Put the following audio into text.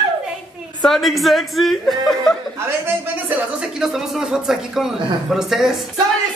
Sonic Sexy. A ver, vénganse las dos aquí, nos tomamos unas fotos aquí con ustedes. ¡Sonic!